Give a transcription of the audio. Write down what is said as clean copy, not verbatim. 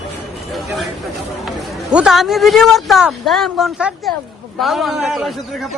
ও তো আমি ভিডিও করতাম দাম গন সাইড ভালো।